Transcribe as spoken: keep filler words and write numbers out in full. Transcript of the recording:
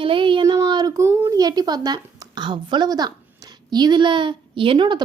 நிலை என்னவா இருக்கும்னு எட்டி பார்த்தேன். அவ்வளவுதான். இதில் என்னோட.